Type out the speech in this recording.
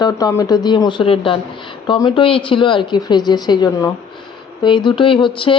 Tomato দিয়ে মুসুরের ডাল, টমেটোই ছিল আর কি ফ্রিজে, সেই জন্য। তো এই দুটোই হচ্ছে।